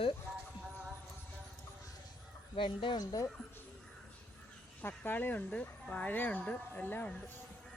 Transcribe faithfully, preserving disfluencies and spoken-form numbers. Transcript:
വെണ്ടയുണ്ട്, തക്കാളിയുണ്ട്, വാഴയുണ്ട്, എല്ലാം ഉണ്ട്.